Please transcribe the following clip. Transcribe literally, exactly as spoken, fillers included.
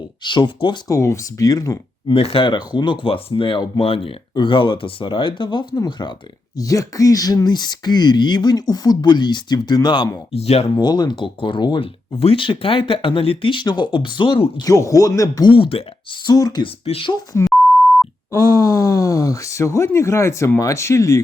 Шовковського в збірну. Нехай рахунок вас не обманює. Галатасарай давав нам грати. Який же низький рівень у футболістів Динамо. Ярмоленко король. Ви чекаєте аналітичного обзору, його не буде. Суркіс пішов на. Ох, сьогодні граються матчі Ліги.